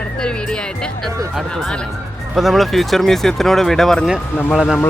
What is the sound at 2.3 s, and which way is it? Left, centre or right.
Speech, centre.